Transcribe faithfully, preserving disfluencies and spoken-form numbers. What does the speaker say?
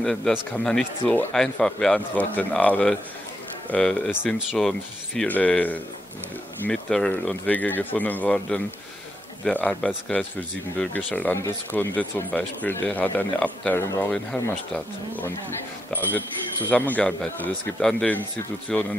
Das kann man nicht so einfach beantworten, aber äh, es sind schon viele Mittel und Wege gefunden worden. Der Arbeitskreis für Siebenbürgische Landeskunde zum Beispiel, der hat eine Abteilung auch in Hermannstadt und da wird zusammengearbeitet. Es gibt andere Institutionen.